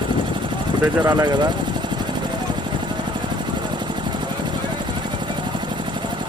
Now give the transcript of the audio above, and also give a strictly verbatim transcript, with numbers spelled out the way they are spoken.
Footage రాలే కదా.